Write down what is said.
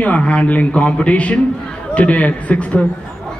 Handling competition today at 6:30.